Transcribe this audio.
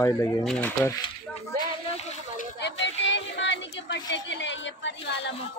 लगे हुए हैं यहाँ पर। बेटे हिमानी के बर्थडे के लिए ये परी वाला।